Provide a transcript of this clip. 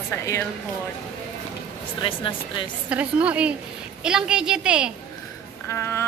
Sa airport. Stress na stress. Stress mo eh. Ilang kg te?